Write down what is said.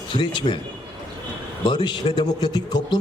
Süreç mi? Barış ve demokratik toplum.